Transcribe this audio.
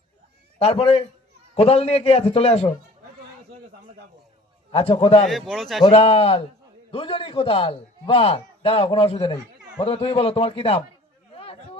তারপরে কোদাল নিয়ে কে আছে? চলে আসো। আচ্ছা, কোদাল, কোদাল, দুজনই কোদাল। বাহ, দাঁড়াও, কোনো অসুবিধা নেই। প্রথমে তুমি বলো, তোমার কি নাম?